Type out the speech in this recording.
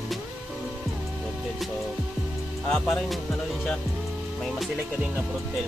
Broadtail. So, parang ano din siya, may maselect ka din na broadtail.